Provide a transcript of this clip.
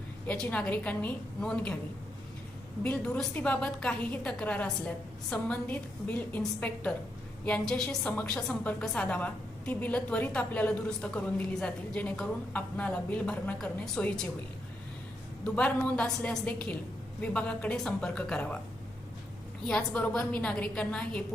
याची नागरिकांनी नोंद घ्यावी. बिल दुरुस्तीबाबत काहीही तक्रार असल्यास संबंधित बिल इन्स्पेक्टर यांच्याशी समक्ष संपर्क साधावा. ती बिलं त्वरित आपल्याला दुरुस्त करून दिली जातील, जेणेकरून आपणाला बिल भरणा करणे सोयीचे होईल. दुबार नोंद असल्यास देखील विभागाकडे संपर्क करावा. याचबरोबर मी नागरिकांना हे.